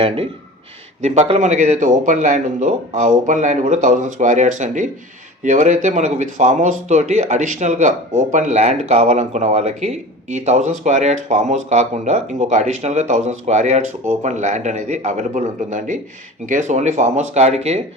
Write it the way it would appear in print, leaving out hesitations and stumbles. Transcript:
అండి. దీని పక్కన మనకి ఏదైతే ఓపెన్ ల్యాండ్ ఉందో ఆ ఓపెన్ ల్యాండ్ కూడా 1000 స్క్వేర్ యార్డ్స్ అండి. ఎవరైతే మనకు with farm house తోటి అడిషనల్గా ఓపెన్ ల్యాండ్ కావాలనుకున్న వాళ్ళకి ఈ 1000 square yards farm house కాకుండా ఇంకొక అడిషనల్గా 1000 square yards open land అనేది అవైలబుల్ ఉంటుందండి. In case only farm house కాడికే.